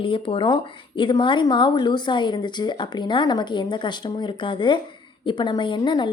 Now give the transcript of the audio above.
வெளியே போகிறோம். இது மாதிரி மாவு லூஸாக இருந்துச்சு அப்படின்னா நமக்கு எந்த கஷ்டமும் இருக்காது. இப்போ நம்ம எண்ணெய் நல்லா